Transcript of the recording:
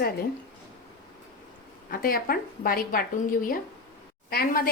चालेल. आता हे आपण बारीक वाटून घेऊया. पॅनमध्ये.